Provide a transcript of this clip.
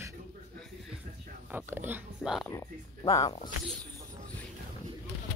Ok, vamos, vamos.